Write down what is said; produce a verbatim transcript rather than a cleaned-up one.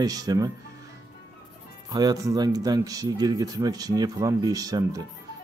işlemi hayatınızdan giden kişiyi geri getirmek için yapılan bir işlemdir.